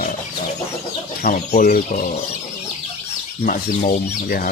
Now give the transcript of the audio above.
ថាមពលឬក៏ maximum គេហៅ។